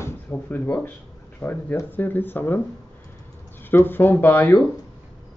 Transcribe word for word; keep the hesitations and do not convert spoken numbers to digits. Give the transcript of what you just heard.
Hopefully it works. I tried it yesterday, at least some of them. So from bio.